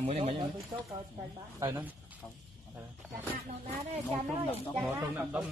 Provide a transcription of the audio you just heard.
មួយនេះមិញទៅហ្នឹង ចាហាក់នៅណាទេចានៅ មកទៅណាដុំ។